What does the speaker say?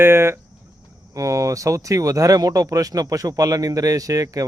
સૌથી વધારે મોટો પ્રશ્ન પશુપાલનની અંદર એ છે કે